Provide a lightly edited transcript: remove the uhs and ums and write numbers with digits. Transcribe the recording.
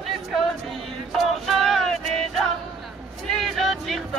Comme il penche déjà, si je tire.